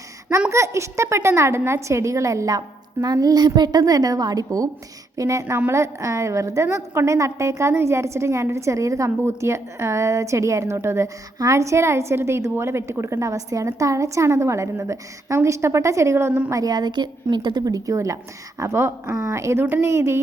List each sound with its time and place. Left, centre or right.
0.5 s a woman's voice: right
2.6 s a woman's voice: right
16.6 s a woman's voice: right